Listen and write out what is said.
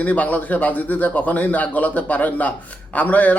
বাংলাদেশের রাজনীতিতে কখনোই নাক গলাতে পারেন না। আমরা এর